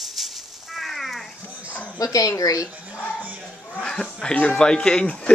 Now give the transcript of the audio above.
Look angry. Are you a Viking?